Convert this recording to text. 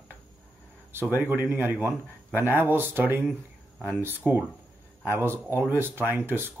So very good evening everyone. When I was studying in school, I was always trying to score.